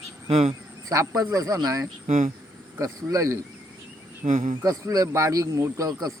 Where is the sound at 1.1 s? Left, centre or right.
Right.